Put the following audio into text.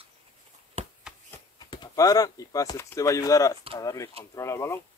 Para y pasa. Esto te va a ayudar a darle control al balón.